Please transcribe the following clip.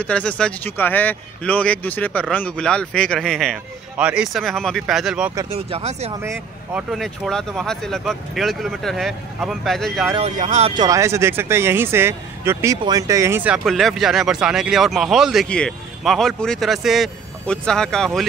तरह से सज चुका है, लोग एक दूसरे पर रंग गुलाल फेंक रहे हैं। और इस समय हम अभी पैदल वॉक करते हुए जहाँ से हमें ऑटो ने छोड़ा तो वहाँ से लगभग 1.5 किलोमीटर है, अब हम पैदल जा रहे हैं। और यहाँ आप चौराहे से देख सकते हैं, यहीं से जो टी पॉइंट है यहीं से आपको लेफ्ट जाना है बरसाना के लिए। और माहौल देखिए, माहौल पूरी तरह से उत्साह का, होली।